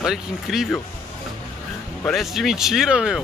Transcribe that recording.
Olha que incrível. Parece de mentira, meu.